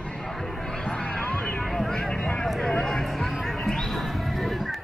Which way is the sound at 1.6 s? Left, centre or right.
Centre.